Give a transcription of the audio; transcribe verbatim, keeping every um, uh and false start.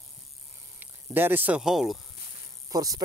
There is a hole for.